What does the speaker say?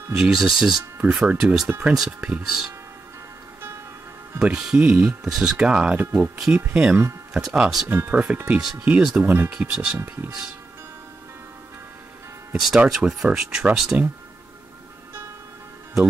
Jesus is referred to as the Prince of Peace. But he, this is God, will keep him, that's us, in perfect peace. He is the one who keeps us in peace. It starts with first trusting the